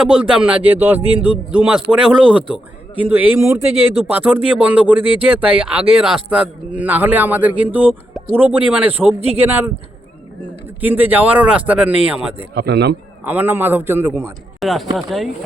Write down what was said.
বলতাম না যে 10 দিন 2 মাস পরে হলেও হতো, কিন্তু এই মুহূর্তে যেহেতু পাথর দিয়ে বন্ধ করে দিয়েছে, তাই আগে রাস্তা না হলে আমাদের কিন্তু পুরোপুরি মানে সবজি কিনতে যাওয়ারও রাস্তাটা নেই আমাদের। আপনার নাম? আমার নাম মাধবচন্দ্র কুমার। রাস্তা চাই।